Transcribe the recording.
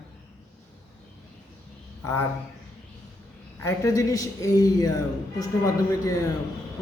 আর আরেকটা জিনিস এই প্রশ্নের মাধ্যমে।